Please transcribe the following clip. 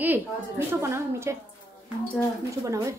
मिठो बनाऊ, मिठो। हुन्छ। मिठो बनाऊ है।